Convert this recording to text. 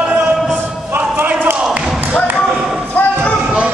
Macht weiter!